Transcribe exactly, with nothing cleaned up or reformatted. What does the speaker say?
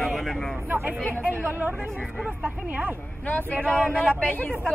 No, es que el dolor del músculo está genial. No, sí, claro, no, pero donde la piel se te está